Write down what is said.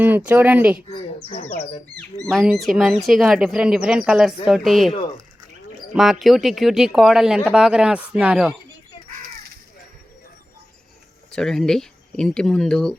చూడండి, మంచి మంచిగా different different colours తోటి మా క్యూటీ క్యూటీ కోడల్ని ఎంత బాగా రాస్తున్నారో చూడండి. ఇంటి ముందు.